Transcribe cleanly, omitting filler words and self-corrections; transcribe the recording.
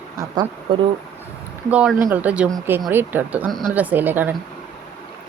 അപ്പം ഒരു golden colour ജുംക്കയും കൂടി ഇട്ടെടുത്തു. നല്ല രസമില്ലേ കാണാൻ.